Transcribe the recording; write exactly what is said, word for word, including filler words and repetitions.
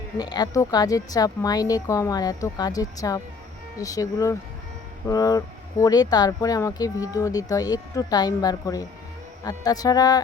মানে এত কাজের চাপ, মাইনে কম আর এত কাজের চাপ যে সেগুলো করে তারপরে আমাকে ভিডিও দিতে হয় একটু টাইম বার করে। আর তাছাড়া।